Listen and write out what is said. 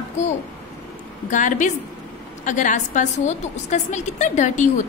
आपको गार्बेज अगर आसपास हो तो उसका स्मेल कितना डर्टी होता।